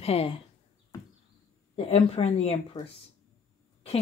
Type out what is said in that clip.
Pair. The Emperor and the Empress.